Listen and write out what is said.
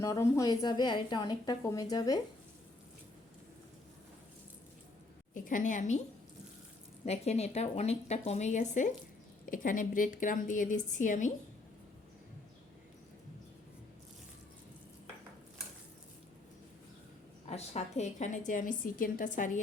নরম হয়ে যাবে আর এটা অনেকটা কমে যাবে। এখানে আমি দেখেন এটা অনেকটা কমে গেছে। এখানে ব্রেড ক্রাম দিয়ে দিচ্ছি আমি। আর সাথে এখানে যে আমি চিকেনটা ছাড়িয়ে